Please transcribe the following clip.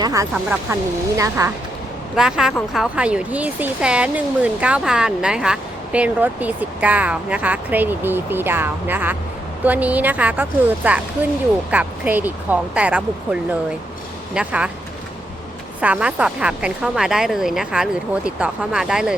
นะคะสำหรับคันนี้นะคะ ราคาของเขาค่ะอยู่ที่ 419,000 นะคะ เป็นรถปี 19 นะคะ เครดิตดีฟรีดาวน์นะคะ ตัวนี้นะคะก็คือจะขึ้นอยู่กับเครดิตของแต่ละบุคคลเลย นะคะ สามารถสอบถามกันเข้ามาได้เลยนะคะ หรือโทรติดต่อเข้ามาได้เลย